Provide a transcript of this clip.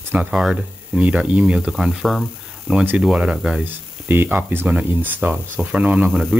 It's not hard. You need an email to confirm. And once you do all of that, guys, the app is going to install. So for now, I'm not going to do